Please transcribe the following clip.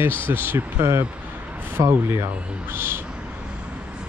Here's the superb folioles.